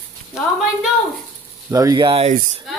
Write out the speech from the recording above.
No, my nose. Love you guys.